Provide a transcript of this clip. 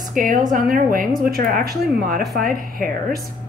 Scales on their wings, which are actually modified hairs.